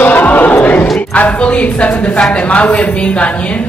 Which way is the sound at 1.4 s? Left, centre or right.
Left.